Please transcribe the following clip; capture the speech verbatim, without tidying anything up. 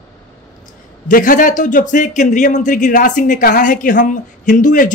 देखा जाए तो जब से केंद्रीय मंत्री गिरिराज सिंह ने कहा है कि हम हिंदू एक।